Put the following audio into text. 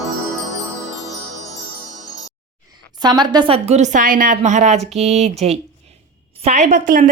సమర్థ సద్గురు సాయినాథ్ మహారాజ్కి జై. సాయి భక్తులందరికీ.